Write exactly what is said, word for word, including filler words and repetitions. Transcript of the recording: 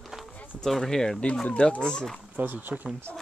What's over here? The, the ducks. There's the fuzzy chickens.